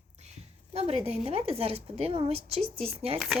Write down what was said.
Добрий день, давайте зараз подивимось, чи здійсняться.